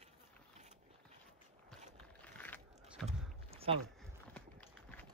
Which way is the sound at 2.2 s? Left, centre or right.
Centre.